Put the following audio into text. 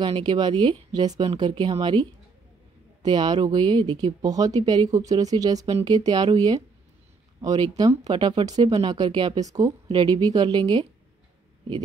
लगाने के बाद ये ड्रेस बन करके हमारी तैयार हो गई है। देखिए बहुत ही प्यारी खूबसूरत सी ड्रेस बन के तैयार हुई है और एकदम फटाफट से बना करके आप इसको रेडी भी कर लेंगे। ये।